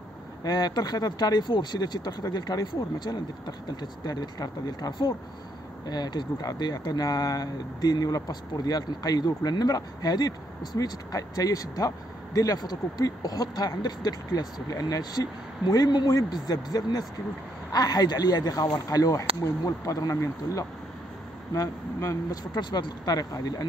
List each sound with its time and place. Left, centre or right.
0.4 s speech: left
22.5 s speech: left